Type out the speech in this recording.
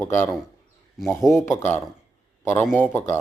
ఉపకారం మహోపకారం, పరమోపకారం.